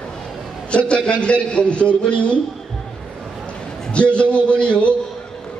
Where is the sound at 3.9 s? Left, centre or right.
Left.